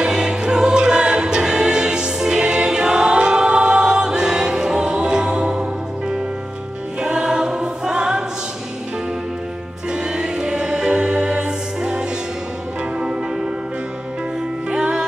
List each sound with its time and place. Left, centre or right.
0.0 s music: centre
7.0 s choir: centre
9.8 s music: centre
14.7 s music: centre